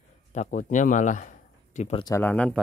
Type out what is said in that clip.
Takutnya malah di perjalanan.